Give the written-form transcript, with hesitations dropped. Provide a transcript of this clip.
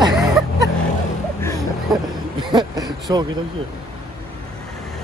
Shoki të gjithë.